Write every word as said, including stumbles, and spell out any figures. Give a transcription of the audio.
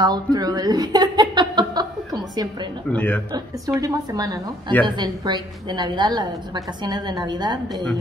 Outro del video. Como siempre, ¿no? Yeah. Es tu última semana, ¿no? Antes Yeah. del break de Navidad, las vacaciones de Navidad, de.